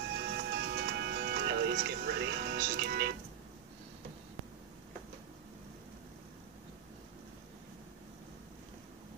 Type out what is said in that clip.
Ellie's getting ready. She's getting naked.